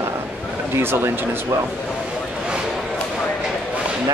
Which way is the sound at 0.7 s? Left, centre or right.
Right.